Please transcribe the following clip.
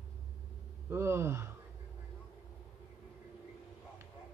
Ugh.